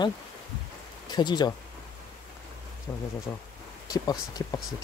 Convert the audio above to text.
켜지죠. 저 key box, key box.